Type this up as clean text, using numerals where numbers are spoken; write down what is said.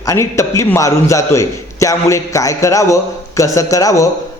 आणि टपली मारून जातोय. त्यामुळे काय करावं, कसं करावं?